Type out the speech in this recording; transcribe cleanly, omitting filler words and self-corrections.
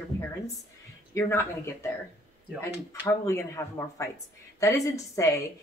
Your parents, you're not going to get there. Yeah. And probably going to have more fights. That isn't to say